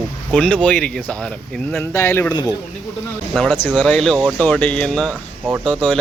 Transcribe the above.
കൊണ്ടുപോയിരിക്കും സാധനം. ഇന്ന് എന്തായാലും ഇവിടുന്ന് പോകും. നമ്മുടെ ചിതറയിൽ ഓട്ടോ ഓടിക്കുന്ന ഓട്ടോ.